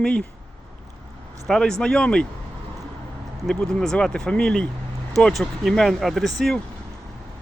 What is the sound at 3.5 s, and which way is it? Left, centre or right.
Speech, centre.